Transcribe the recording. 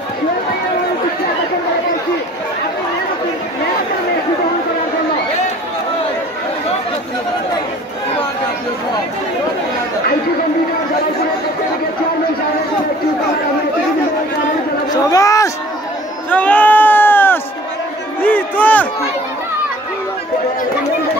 IT computer জালালপুরের পক্ষ থেকে chairman সাহেবের জন্য একটি উপহার আমরা অতিথিবৃন্দকে অনুরোধ জানাবো। শাবাশ, শাবাশ! এই তো।